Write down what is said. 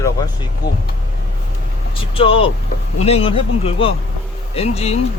라고 할 수 있고, 직접 운행을 해본 결과 엔진